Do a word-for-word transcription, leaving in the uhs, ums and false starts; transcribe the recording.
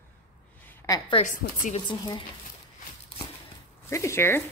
All right, first, let's see what's in here. Pretty sure.